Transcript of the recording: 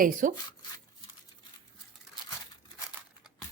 લઈશું.